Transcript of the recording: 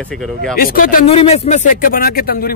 कैसे करोगे आप? इसको तंदूरी में इसमें सेक के बना के तंदूरी।